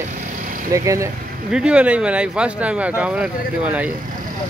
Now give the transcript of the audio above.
लेकिन वीडियो नहीं बनाई, फर्स्ट टाइम कैमरा की बनाई है।